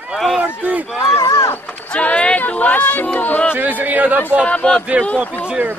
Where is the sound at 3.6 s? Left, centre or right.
Right.